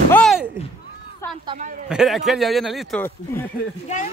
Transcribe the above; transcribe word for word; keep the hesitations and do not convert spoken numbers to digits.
¡Ay! Santa madre. Mira, aquel ya viene listo.